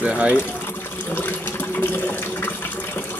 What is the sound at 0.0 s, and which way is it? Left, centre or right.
Speech, right.